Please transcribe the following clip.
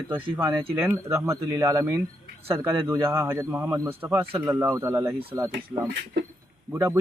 তশরিফ আনেছিলেন রহমতুল্লিল আলমিন সরকারের দুজাহা হজরত মোহাম্মদ মুস্তফা সাল্লাহ তাল্লাহি সাল্লাম। গোটা।